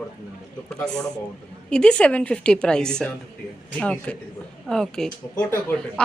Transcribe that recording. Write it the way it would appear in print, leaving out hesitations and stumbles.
పడుతుందండి. దుప్పటా కూడా బాగుంటుంది. ఇది 750 ప్రైస్. ఇది 750 అండి. Three piece set ఇది కూడా. ఒక్కోటి ఒక్కోటి.